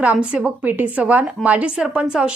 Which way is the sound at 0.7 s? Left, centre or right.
Right.